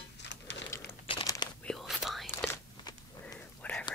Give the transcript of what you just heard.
We will find whatever.